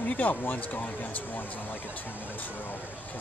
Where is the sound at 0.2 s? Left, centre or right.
Left.